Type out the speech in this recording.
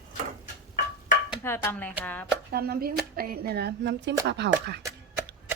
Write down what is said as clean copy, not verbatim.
พี่แพรตำเลยครับ ตำน้ำพริกเอ้ยเนี่ยนะน้ำจิ้มปลาเผาค่ะ